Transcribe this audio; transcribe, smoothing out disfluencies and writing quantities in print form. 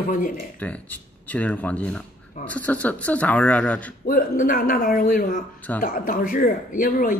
黄金的。对，确定是黄金的。这咋回事啊？这我那当时我跟你说，当时也不是说。